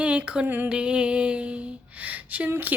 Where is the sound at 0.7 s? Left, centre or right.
Centre.